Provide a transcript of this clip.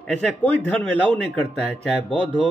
ऐसा कोई धर्म अलाउ नहीं करता है, चाहे बौद्ध हो,